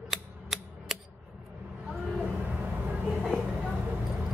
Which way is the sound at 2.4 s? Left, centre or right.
Right.